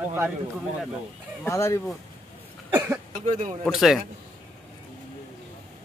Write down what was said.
মাদারীপুর। উঠছে।